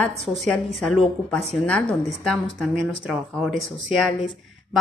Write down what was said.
Social y salud ocupacional, donde estamos también los trabajadores sociales.